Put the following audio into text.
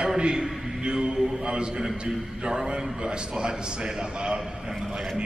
I already knew I was going to do Darlin', but I still had to say it out loud, and like I